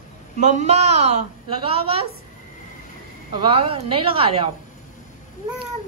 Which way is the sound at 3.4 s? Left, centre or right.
Centre.